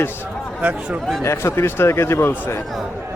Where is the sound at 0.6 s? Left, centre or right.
Right.